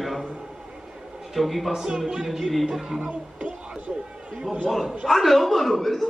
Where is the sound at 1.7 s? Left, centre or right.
Centre.